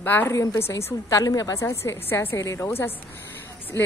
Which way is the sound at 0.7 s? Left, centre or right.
Left.